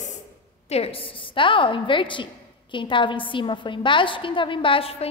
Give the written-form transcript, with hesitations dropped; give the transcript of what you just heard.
terços, tá? Ó, inverti. Quem tava em cima foi embaixo, quem tava embaixo foi